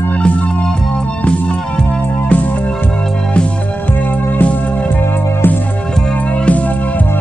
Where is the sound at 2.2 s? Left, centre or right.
Left.